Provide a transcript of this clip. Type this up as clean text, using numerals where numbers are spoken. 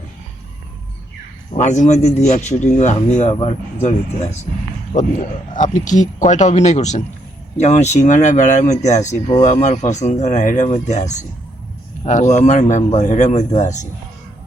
মাঝে মধ্যে দুই এক শুটিংও আমি আবার জড়িত আছি। আপনি কি কয়টা অভিনয় করছেন? যেমন সীমানা বেড়ার মধ্যে আছি, বউ আমার পছন্দ না এটার মধ্যে আছি, বউ আমার মেম্বার এটার মধ্যে আছে।